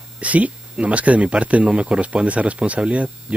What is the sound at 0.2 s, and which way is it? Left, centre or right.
Speech, right.